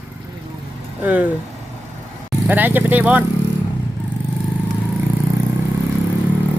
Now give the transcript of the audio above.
เออ ไปไหนจะไปเตะบอล